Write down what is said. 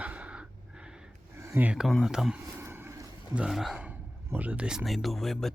Як воно там зараз, може, десь знайду вибити.